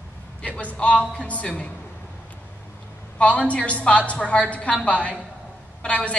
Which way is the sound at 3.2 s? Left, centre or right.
Left.